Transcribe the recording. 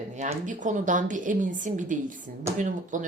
Yani bir konudan bir eminsin bir değilsin. Bugün umutlanıyorsun.